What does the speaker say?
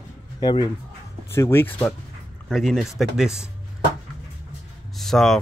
every 2 weeks, but I didn't expect this. So.